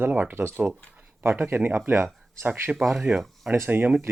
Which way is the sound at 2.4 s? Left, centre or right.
Right.